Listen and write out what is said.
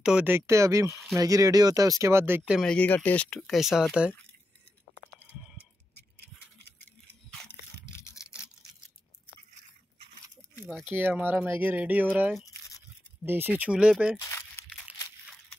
तो देखते हैं अभी मैगी रेडी होता है, उसके बाद देखते हैं मैगी का टेस्ट कैसा आता है। बाकी ये हमारा मैगी रेडी हो रहा है देसी चूल्हे पे।